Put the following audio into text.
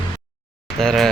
तर.